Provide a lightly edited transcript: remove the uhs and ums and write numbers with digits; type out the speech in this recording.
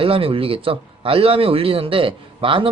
알람이 울리겠죠. 알람이 울리는데 많은